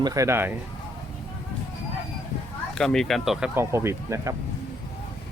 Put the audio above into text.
ไม่ค่อยได้ ก็มีการตรวจคัดกรองโควิดนะครับ